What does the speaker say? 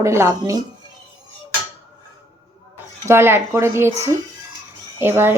করে লাভ নেই। জল অ্যাড করে দিয়েছি। এবার।